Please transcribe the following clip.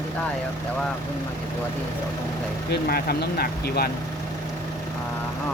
ที่ใต้ครับ แต่ว่าเพิ่งมาเก็บตัวที่ส.ธงชัย ขึ้นมาทำน้ำหนักกี่วัน 5